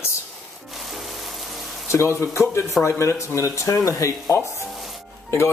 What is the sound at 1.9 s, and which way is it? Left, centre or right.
Speech, left.